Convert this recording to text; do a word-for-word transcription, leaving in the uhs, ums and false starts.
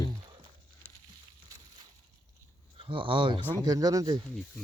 사- 아, 삼 괜찮은데.